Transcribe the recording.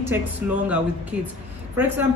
Takes longer with kids. For example,